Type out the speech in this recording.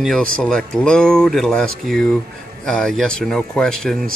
You'll select load. It'll ask you yes or no questions.